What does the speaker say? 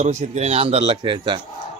सर्व शेतकऱ्यांनी अंदाज लक्षात घ्यायचा.